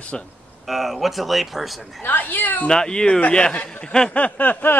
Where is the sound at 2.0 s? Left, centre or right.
Left.